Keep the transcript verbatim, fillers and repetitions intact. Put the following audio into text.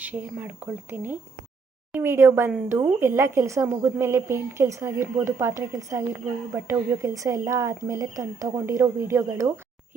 Share ಮಾಡ್ಕೊಳ್ತೀನಿ. ಈ video ಬಂದು ಎಲ್ಲ ಕೆಲಸ ಮುಗಿದ್ಮೇಲೆ, ಪೇಂಟ್ ಕೆಲಸ ಆಗಿರ್ಬೋದು, ಪಾತ್ರೆ ಕೆಲಸ ಆಗಿರ್ಬೋದು, ಬಟ್ಟೆ ಒಗೆಯೋ ಕೆಲಸ ಎಲ್ಲ ಆದಮೇಲೆ ತಂದು ತೊಗೊಂಡಿರೋ ವೀಡಿಯೋಗಳು.